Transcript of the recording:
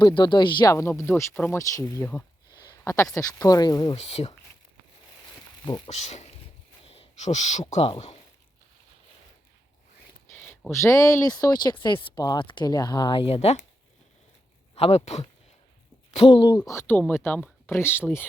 Би до дождя, воно б дощ промочив його. А так це ж порили ось. Боже, що ж шукали. Уже лісочок цей спадки лягає, да? А ми полу, хто ми там прийшли?